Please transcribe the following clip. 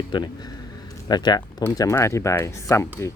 ตัวนี้ แล้วก็ผมจะมาอธิบายซ้ำอีก